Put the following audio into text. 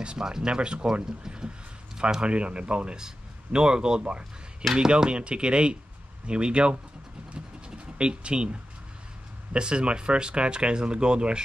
Spot. Never scored 500 on a bonus, nor a gold bar. Here we go, man. Ticket 8. Here we go. 18. This is my first scratch, guys, on the Gold Rush.